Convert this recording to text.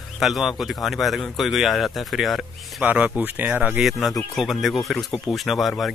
पहले तो मैं आपको दिखा नहीं पाया था क्योंकि कोई कोई आ जाता है फिर यार बार बार पूछते हैं यार आगे इतना दुख हो बंदे को, फिर उसको पूछना बार बार।